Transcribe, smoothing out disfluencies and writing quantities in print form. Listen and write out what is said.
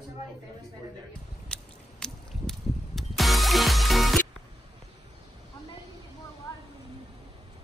I'm making it more lively.